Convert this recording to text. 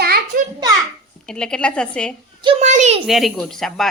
ચાર છૂટા. એટલે કેટલા થશે? 44. વેરી ગુડ, શાબાશ.